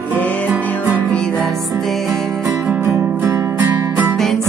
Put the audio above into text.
Que me olvidaste.